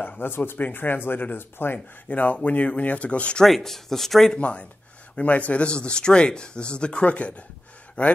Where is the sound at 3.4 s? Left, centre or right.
Centre.